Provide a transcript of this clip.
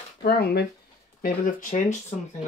brown. Maybe they've changed something.